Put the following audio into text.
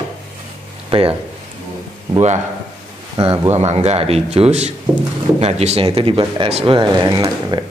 Apa ya? Buah. Nah, buah mangga di jus. Nah, jusnya itu dibuat es. Wah, enak.